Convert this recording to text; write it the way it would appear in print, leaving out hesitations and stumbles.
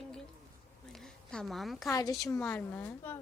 Tamam. Kardeşim var mı? Var.